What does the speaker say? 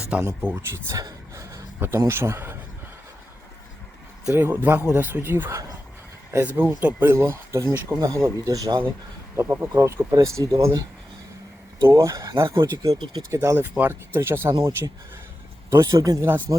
Стану поучитися. Потому що 2 года судів, СБУ то било, то з мішком на голові держали, то по Покровську переслідували, то наркотики отут підкидали в парк 3 часа ночі, то сьогодні 12 ночі.